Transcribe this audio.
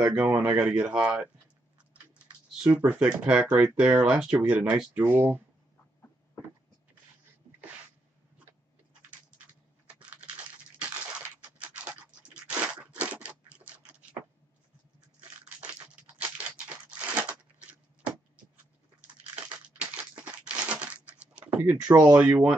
That going. I got to get hot. Super thick pack right there. Last year we had a nice duel. You can troll all you want.